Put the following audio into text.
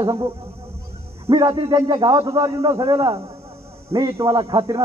सांगू, मी रात्री त्यांच्या गावात होतो अर्जुनराव सभेला. मी तुम्हाला खात्रीनं.